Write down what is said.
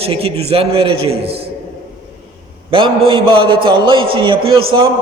Çeki düzen vereceğiz. Ben bu ibadeti Allah için yapıyorsam.